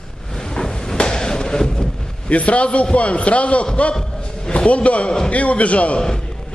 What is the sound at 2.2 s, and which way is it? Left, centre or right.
A man's voice, left.